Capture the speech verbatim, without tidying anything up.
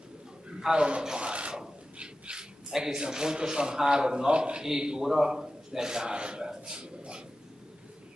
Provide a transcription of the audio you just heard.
Három nap van hátra. Egészen pontosan három nap, hét óra és negyvenhárom perc.